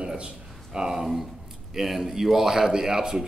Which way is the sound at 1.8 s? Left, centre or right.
Centre.